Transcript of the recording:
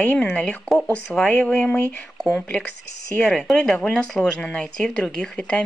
Именно легко усваиваемый комплекс серы, который довольно сложно найти в других витаминах.